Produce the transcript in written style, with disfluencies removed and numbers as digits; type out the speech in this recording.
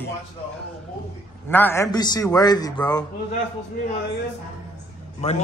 Not NBC worthy, bro. What was that supposed to mean, my nigga? Money.